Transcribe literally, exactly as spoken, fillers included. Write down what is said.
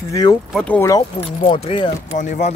Vidéo pas trop long pour vous montrer euh, qu'on est vendredi.